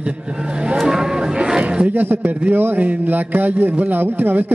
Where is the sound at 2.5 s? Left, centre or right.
Right.